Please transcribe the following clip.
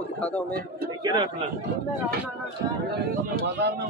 दिखाता हूँ मैं।